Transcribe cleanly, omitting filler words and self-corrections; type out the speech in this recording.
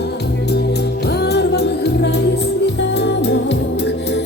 Барвами грає світанок.